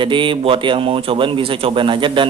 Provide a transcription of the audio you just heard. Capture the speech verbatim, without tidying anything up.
Jadi buat yang mau cobain bisa cobain aja. Dan